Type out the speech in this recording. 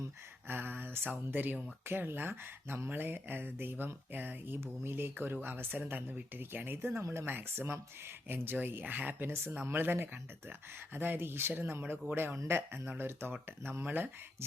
സൗന്ദര്യവും ഒക്കെയുള്ള നമ്മളെ ദൈവം ഈ ഭൂമിയിലേക്കൊരു അവസരം തന്നു വിട്ടിരിക്കുകയാണ്. ഇത് നമ്മൾ മാക്സിമം എൻജോയ് ചെയ്യുക. ഹാപ്പിനെസ് നമ്മൾ തന്നെ കണ്ടെത്തുക. അതായത് ഈശ്വരൻ നമ്മുടെ കൂടെ ഉണ്ട് എന്നുള്ളൊരു തോട്ട് നമ്മൾ.